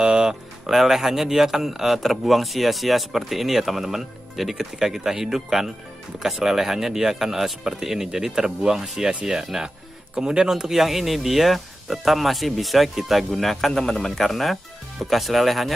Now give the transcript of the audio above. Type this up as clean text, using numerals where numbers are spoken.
lelehannya dia akan terbuang sia-sia seperti ini ya teman-teman. Jadi ketika kita hidupkan, bekas lelehannya dia akan seperti ini, jadi terbuang sia-sia. Nah, kemudian untuk yang ini dia tetap masih bisa kita gunakan teman-teman, karena bekas lelehannya.